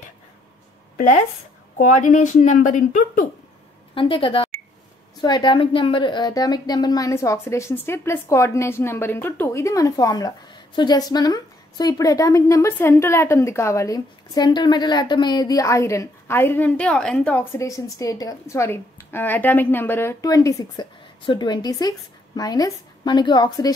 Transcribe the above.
Plus coordination number into 2, అంతే కదా. So atomic number minus oxidation state plus coordination number into 2, ఇది మన formula. So just మనం, so ఇప్పుడు atomic number central ఆటమ్ది కావాలి. Central metal atom ఏది? ఐరన్. ఐరన్ అంటే ఎంత oxidation state, sorry, atomic number 26. So 26 minus మనకి ఆక్సిడేషన్.